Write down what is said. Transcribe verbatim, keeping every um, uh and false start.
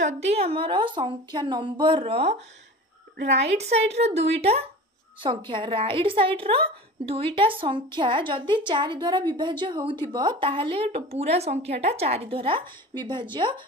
ଯଦି ଆମର ସଂଖ୍ୟା ନମ୍ବରର ରାଇଟ୍ ସାଇଡ଼୍ର ଦୁଇଟା ସଂଖ୍ୟା, ରାଇଟ୍ ସାଇଡ଼୍ର ଦୁଇଟା ସଂଖ୍ୟା ଯଦି ଚାରି ଦ୍ୱାରା ବିଭାଜ୍ୟ ହେଉଥିବ, ତାହେଲେ ପୁରା ସଂଖ୍ୟାଟା ଚାରି ଦ୍ୱାରା ବିଭାଜ୍ୟ।